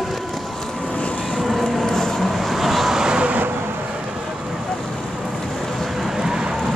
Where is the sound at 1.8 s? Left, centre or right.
Centre.